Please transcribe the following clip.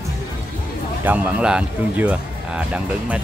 Trong vẫn là anh Khương Dừa đang đứng mét.